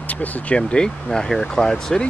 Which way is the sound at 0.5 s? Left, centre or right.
Centre.